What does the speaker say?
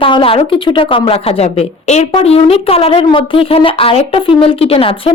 তাহলে আরো কিছুটা কম রাখা যাবে। এরপর ইউনিক কালারের মধ্যে এখানে আরেকটা ফিমেল কিটেন আছে।